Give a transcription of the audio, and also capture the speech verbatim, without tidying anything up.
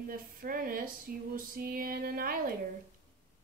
The furnace, you will see an annihilator.